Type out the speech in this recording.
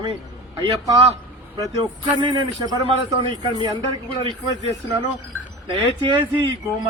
అయ్యప్ప, ప్రతి ఒక్కరిని నేను శబరిమలతో ఇక్కడ మీ అందరికీ కూడా రిక్వెస్ట్ చేస్తున్నాను, దయచేసి ఈ గోమాత.